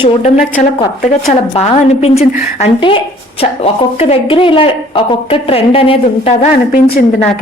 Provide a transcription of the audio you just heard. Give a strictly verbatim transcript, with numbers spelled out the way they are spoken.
చూడడం నాకు చాలా కొత్తగా చాలా బాగా అనిపించింది. అంటే చ- ఒక్కొక్క దగ్గర ఇలా ఒక్కొక్క ట్రెండ్ అనేది ఉంటుందా అనిపించింది నాకు.